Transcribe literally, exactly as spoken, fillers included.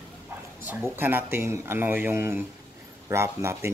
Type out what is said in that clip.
Subukan natin ano yung wrap natin.